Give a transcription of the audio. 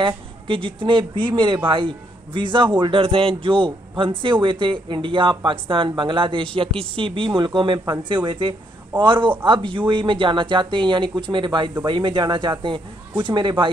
है कि जितने भी मेरे भाई वीज़ा होल्डर्स हैं जो फंसे हुए थे इंडिया, पाकिस्तान, बांग्लादेश या किसी भी मुल्कों में फंसे हुए थे और वो अब यूएई में जाना चाहते हैं, यानी कुछ मेरे भाई दुबई में जाना चाहते हैं, कुछ मेरे भाई।